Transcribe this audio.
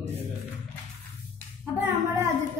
അപ്പൊ നമ്മൾ അത്.